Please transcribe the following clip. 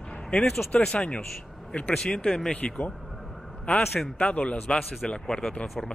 En estos 3 años, el presidente de México ha asentado las bases de la Cuarta Transformación.